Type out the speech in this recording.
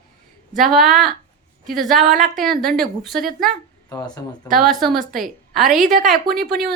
जेव्हा तिथं जावं लागतंय ना, दंडे घुपसत येत ना, तेव्हा समजतं. तेव्हा समजतंय. अरे इथं काय कोणी पण येऊन.